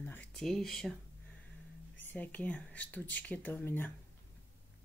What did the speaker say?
Ногтей еще всякие штучки. Это у меня.